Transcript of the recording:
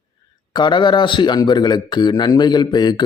கடகராசி அன்பர்களுக்கு நன்மைகள் பெயக்க.